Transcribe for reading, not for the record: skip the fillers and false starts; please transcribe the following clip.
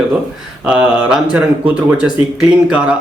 రామ్ చరణ్ కూతురుకు వచ్చేసి క్లీన్ కారా.